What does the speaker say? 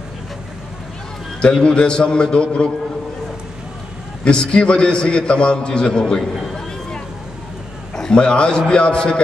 तेलुगु देशम में दो ग्रुप, इसकी वजह से ये तमाम चीजें हो गई। मैं आज भी आपसे।